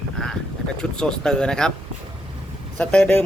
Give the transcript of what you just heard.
แล้วก็ชุดโซสเตอร์นะครับ สเตอร์เดิม